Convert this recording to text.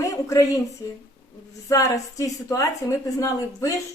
Ми, українці, зараз в цій ситуації ми пізнали вищу.